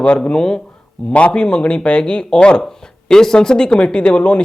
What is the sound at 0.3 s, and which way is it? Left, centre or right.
Speech, centre.